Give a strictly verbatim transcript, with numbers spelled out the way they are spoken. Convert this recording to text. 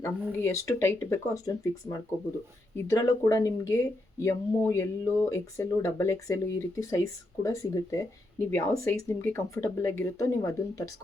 ನಮಗೆ ಎಷ್ಟು ಟೈಟ್ ಬೇಕೋ ಅಷ್ಟೊಂದು ಫಿಕ್ಸ್ ಮಾಡ್ಕೋಬೋದು. ಇದರಲ್ಲೂ ಕೂಡ ನಿಮಗೆ ಎಮ್ಮು, ಎಲ್ಲು, ಎಕ್ಸೆಲ್ಲು, ಡಬಲ್ ಎಕ್ಸೆಲ್ಲು ಈ ರೀತಿ ಸೈಜ್ ಕೂಡ ಸಿಗುತ್ತೆ. ನೀವು ಯಾವ ಸೈಜ್ ನಿಮಗೆ ಕಂಫರ್ಟಬಲ್ ಆಗಿರುತ್ತೋ ನೀವು ಅದನ್ನು ತರಿಸ್ಕೊ.